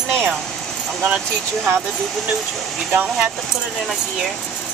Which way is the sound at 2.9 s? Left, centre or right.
Right.